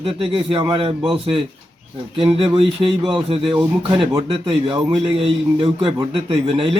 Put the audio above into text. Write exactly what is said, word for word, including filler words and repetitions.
দিতে গেছি, আমার বলছে কেন্দ্রে বসেই বলছে যে অমুকখানে ভোট দিতে হইবে, অমুক এই নৌকায় ভোট দিতে হইবে, নাইলে।